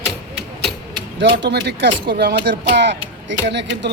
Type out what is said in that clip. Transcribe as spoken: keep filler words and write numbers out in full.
এটা অটোমেটিক কাজ করবে। আমাদের পা এখানে কিন্তু।